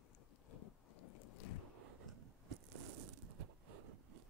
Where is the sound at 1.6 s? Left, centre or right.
Right.